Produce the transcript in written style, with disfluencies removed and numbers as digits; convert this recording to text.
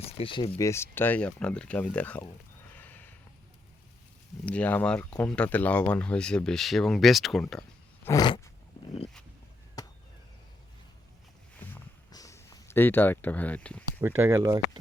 আজকে সেই বেস্টটাই আপনাদেরকে আমি দেখাবো যে আমার কোনটাতে লাভবান হয়েছে বেশি এবং বেস্ট কোনটা। এইটার একটা ভ্যারাইটি, ওইটা গেল একটা।